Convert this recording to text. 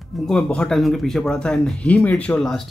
उनको मैं बहुत टाइम उनके पीछे पड़ा था and he made sure last.